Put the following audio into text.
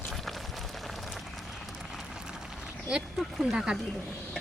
একটুক্ষণ ঢাকা দিয়ে দেবো।